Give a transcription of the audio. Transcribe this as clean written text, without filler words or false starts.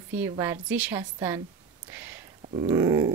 ورزش هستن؟